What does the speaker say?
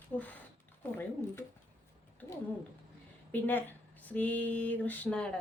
കുറേ ഉണ്ട് തോന്നുന്നുണ്ട്. പിന്നെ ശ്രീകൃഷ്ണയുടെ.